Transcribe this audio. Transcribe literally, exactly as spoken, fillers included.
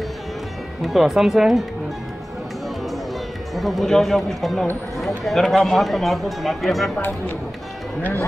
हम तो असम से हैं। फोटो पूजा वूजा कुछ करना हो, दरगाह महत्व आपको सुनाती है।